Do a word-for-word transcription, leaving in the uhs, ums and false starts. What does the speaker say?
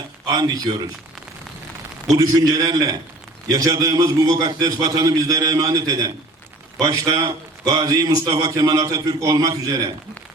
And içiyoruz. Bu düşüncelerle yaşadığımız bu mukaddes vatanı bizlere emanet eden, başta Gazi Mustafa Kemal Atatürk olmak üzere.